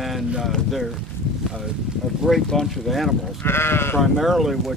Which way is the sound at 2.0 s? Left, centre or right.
Centre.